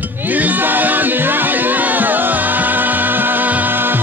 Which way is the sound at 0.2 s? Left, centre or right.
Right.